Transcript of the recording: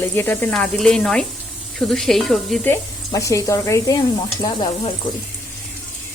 যেটাতে না দিলেই নয়, শুধু সেই সবজিতে বা সেই তরকারিতেই আমি মশলা ব্যবহার করি।